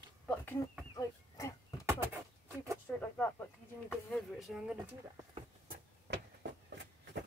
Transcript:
But can like keep it straight like that, but continue going over it. So I'm going to do that.